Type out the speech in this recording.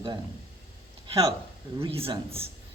Health reasons.